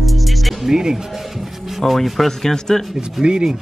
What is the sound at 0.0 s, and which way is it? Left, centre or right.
Music, centre.